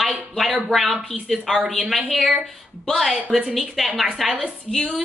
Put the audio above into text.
Lighter brown pieces already in my hair, but the technique that my stylist used